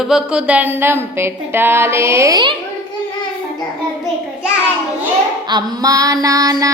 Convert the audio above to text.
గురువుకు దండం పెట్టాలే. అమ్మా నాన్న.